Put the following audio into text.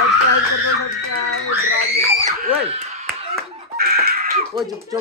Subscribe कर दो, subscribe. ओए ओए चुप चुप।